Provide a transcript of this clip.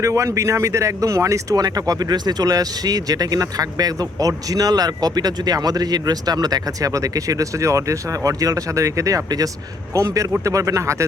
One বিন হামিদের একদম 1:1 একটা কপি ড্রেস নিয়ে চলে আসছি, যেটা কিনা থাকবে একদম অরিজিনাল। আর কপিটা যদি আমাদের যে ড্রেসটা আমরা দেখাচ্ছি আপনাদেরকে, সেই ড্রেসটা যদি অরিজিনালটার সাথে রেখে দিই, আপনি জাস্ট কম্পেয়ার করতে পারবেন না হাতে।